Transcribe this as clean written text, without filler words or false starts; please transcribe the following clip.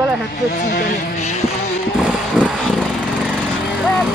Be lehet pöccinteni.